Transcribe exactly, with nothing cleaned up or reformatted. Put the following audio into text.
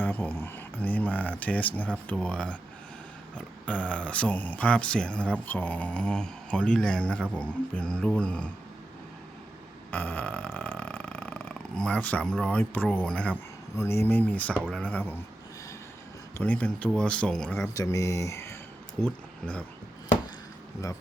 ครับผม อันนี้มา test นะครับตัว เอ่อส่งภาพเสียงนะครับของ Hollyland นะครับผมเป็นรุ่น Mark สามร้อย Pro นะครับรุ่นนี้ไม่มีเสาแล้วนะครับผม ตัวนี้เป็นตัวส่งนะครับจะมี hood นะครับ แล้ว